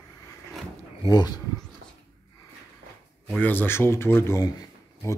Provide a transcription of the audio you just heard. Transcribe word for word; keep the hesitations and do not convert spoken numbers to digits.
Вот. Вот я зашел в твой дом.